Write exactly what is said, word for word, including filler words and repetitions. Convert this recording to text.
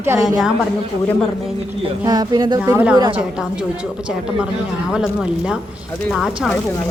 ഞാൻ പറഞ്ഞു പൂരം പറഞ്ഞു കഴിഞ്ഞിട്ടുണ്ടെങ്കിൽ ഞാവലാണോ ചേട്ടാന്ന് ചോദിച്ചു. അപ്പോൾ ചേട്ടൻ പറഞ്ഞു ഞാവലൊന്നും അല്ല, ലാച്ചാണ് പോകുന്നത്.